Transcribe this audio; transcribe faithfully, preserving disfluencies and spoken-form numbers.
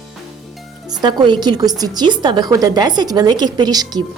З такої кількості тіста виходить десять великих пиріжків.